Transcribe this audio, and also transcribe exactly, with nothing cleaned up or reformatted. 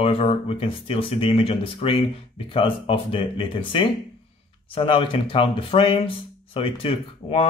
However, we can still see the image on the screen because of the latency. So now we can count the frames. So it took one,